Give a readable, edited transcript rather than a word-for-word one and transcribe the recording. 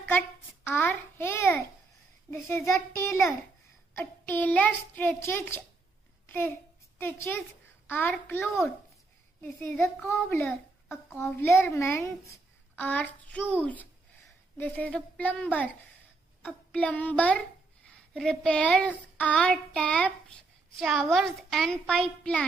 Cuts our hair. This is a tailor. A tailor stitches our clothes. This is a cobbler. A cobbler mends our shoes. This is a plumber. A plumber repairs our taps, showers and pipelines.